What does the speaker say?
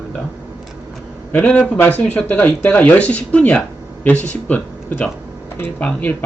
LNF 말씀 주셨때가 이때가 10시 10분이야. 10시 10분. 그죠? 1빵 1빵.